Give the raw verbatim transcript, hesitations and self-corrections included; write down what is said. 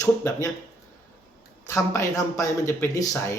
ชุดแบบเนี้ย ทำไปทำไปมันจะเป็นนิสัย